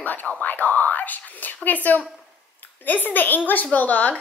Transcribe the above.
Much. Oh my gosh. Okay, so this is the English Bulldog.